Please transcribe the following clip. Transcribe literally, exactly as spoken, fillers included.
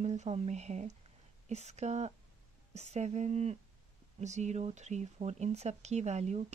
Form में है, इसका seven zero three four, इन सब की वैल्यू।